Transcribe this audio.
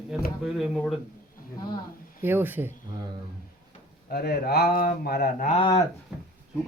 એનો બૈરું એમાં વડે. એવું છે. અરે રામ મારા નાથ. શું?